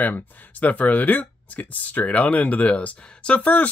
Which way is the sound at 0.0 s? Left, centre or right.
Left.